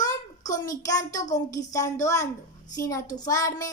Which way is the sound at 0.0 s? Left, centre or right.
Centre.